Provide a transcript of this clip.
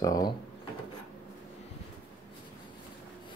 So.